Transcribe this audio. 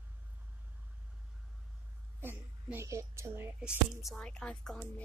And make it to where it seems like I've gone.